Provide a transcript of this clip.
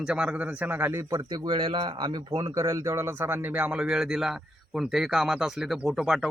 मार्गदर्शनाखाली प्रत्येक वेळेला आम्ही फोन करेल त्यावेळेला सरांनी बी आम्हाला वेळ दिला. कोणत्याही कामात असले तर फोटो पाठव.